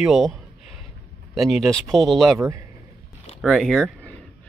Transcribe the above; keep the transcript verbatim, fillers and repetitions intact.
Fuel. Then you just pull the lever right here.